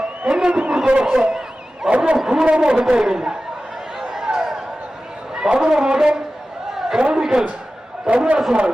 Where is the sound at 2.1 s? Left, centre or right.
Centre.